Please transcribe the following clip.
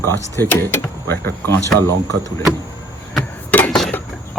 গাছ থেকে কয়েকটা কাঁচা লঙ্কা তুলে নিই। এই যে।